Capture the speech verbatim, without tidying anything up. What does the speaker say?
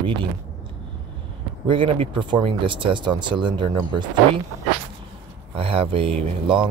Reading. We're gonna be performing this test on cylinder number three. I have a long